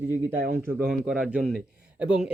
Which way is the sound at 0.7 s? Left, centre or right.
Centre.